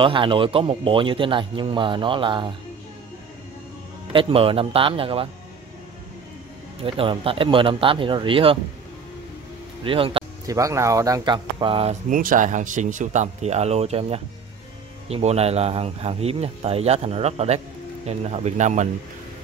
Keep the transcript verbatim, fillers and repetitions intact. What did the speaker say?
Ở Hà Nội có một bộ như thế này nhưng mà nó là ét em năm tám nha các bác. ét em năm tám, ét em năm tám thì nó rẻ hơn, rẻ hơn. Thì bác nào đang cần và muốn xài hàng xịn sưu tầm thì alo cho em nha. Nhưng bộ này là hàng hàng hiếm nha, tại giá thành nó rất là đắt nên ở Việt Nam mình.